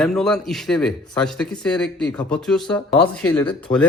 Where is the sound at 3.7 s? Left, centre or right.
Left.